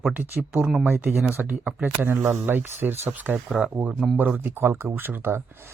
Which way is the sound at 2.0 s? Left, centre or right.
Right.